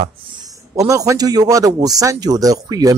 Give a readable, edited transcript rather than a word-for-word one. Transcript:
我们环球邮报的539的会员。